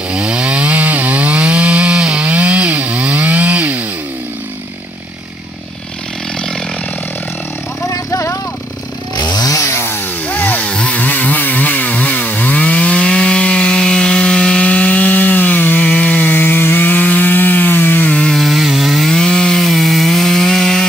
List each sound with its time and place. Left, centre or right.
0.1 s chainsaw: centre
7.8 s vehicle: left
9.1 s chainsaw: left
10.2 s chainsaw: left
18.3 s wood: centre